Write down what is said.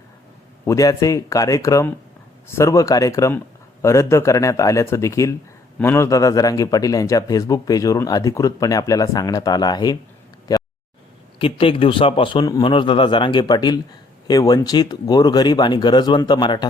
उद्याचे कार्यक्रम, सर्व कार्यक्रम रद्द करण्यात आल्याचं देखील मनोजदादा जरांगे पाटील यांच्या फेसबुक पेजवरून अधिकृतपणे आपल्याला सांगण्यात आलं आहे. त्या कित्येक दिवसापासून मनोजदादा जरांगे पाटील हे वंचित, गोरगरीब आणि गरजवंत मराठा.